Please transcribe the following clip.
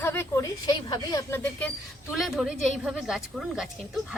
ভাবে করি সেইভাবেই আপনাদেরকে তুলে ধরি যে এইভাবে গাছ করুন, গাছ কিন্তু ভালো।